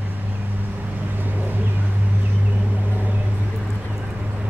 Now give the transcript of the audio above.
(no speech)